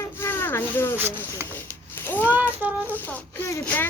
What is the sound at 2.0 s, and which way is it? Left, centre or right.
Speech, left.